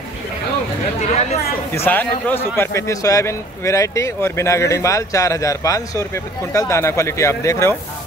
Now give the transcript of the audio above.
किसान मित्रों, super 35 soybean variety और बिना ग्रेडिंग माल 4500 रुपये प्रति क्विंटल। दाना क्वालिटी आप देख रहे हो।